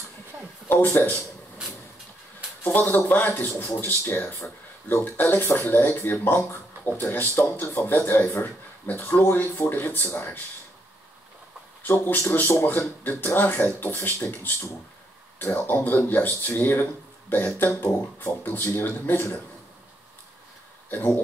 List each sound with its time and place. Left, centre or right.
0.7 s speech: left
2.6 s speech: left
12.2 s speech: left